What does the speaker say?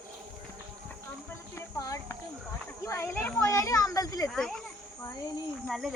ഈ വയലേ പോയാലും അമ്പലത്തിലെത്തും. നല്ല.